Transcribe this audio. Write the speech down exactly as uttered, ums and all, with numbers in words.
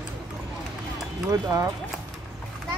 Good up.